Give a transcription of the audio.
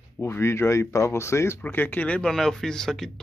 o vídeo aí pra vocês, porque quem lembra, né, eu fiz isso aqui.